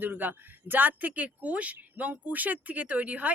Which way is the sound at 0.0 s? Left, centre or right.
Right.